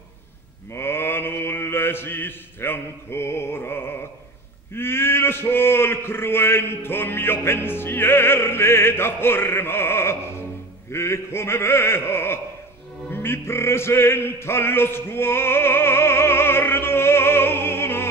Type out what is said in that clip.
Ma nulla esiste ancora, il sol cruento mio pensier le dà forma, e come vera mi presenta allo sguardo.